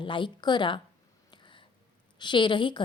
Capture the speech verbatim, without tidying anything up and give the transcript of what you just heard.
Like करा, शेअरही करा.